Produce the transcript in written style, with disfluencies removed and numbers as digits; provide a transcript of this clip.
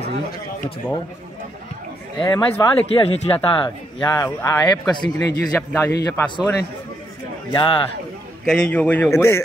Aí, futebol. É, mas vale aqui, a gente já tá. Já, a época assim que nem diz, a gente já passou, né? Já que a gente jogou, jogou.